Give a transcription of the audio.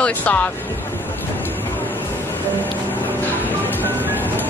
Really stop.